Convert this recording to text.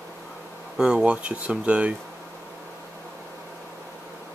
I better watch it someday.